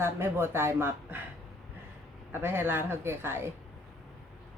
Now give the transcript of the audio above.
แม่บัวตายหมับ เอาไปให้ร้านข้าวแกงขาย